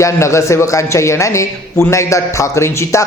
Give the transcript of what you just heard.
या नगरसेवकांच्या येण्याने पुन्हा एकदा ठाकरेंची ताकद.